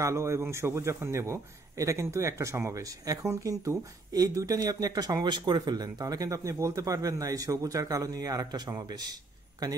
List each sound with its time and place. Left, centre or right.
0.0 s a man's voice: right
2.8 s a man's voice: right